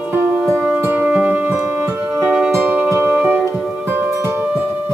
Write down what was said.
(no speech)